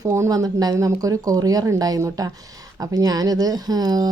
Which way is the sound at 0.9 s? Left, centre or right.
Right.